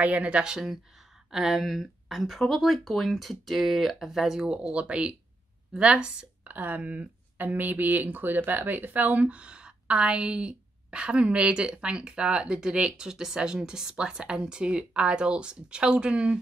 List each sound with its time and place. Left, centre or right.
0.0 s a woman's voice: right
0.5 s speech: centre
4.5 s a woman's voice: right
6.4 s speech: right
9.4 s a woman's voice: right